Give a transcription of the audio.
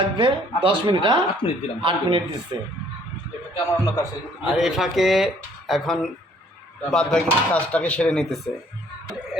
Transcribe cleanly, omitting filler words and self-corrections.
লাগবে 10 মিনিট, হ্যাঁ? 8 মিনিট দিলাম। 8 মিনিট দিচ্ছে। এটাকে আমার অন্য কাজ। আর এই ফাঁকে এখন বাদ বাকি কাজটাকে সেরে নিতেছে।